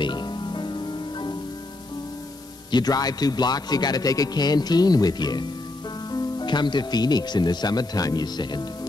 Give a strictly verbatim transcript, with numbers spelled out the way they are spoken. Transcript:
You drive two blocks, you gotta take a canteen with you. Come to Phoenix in the summertime, you said.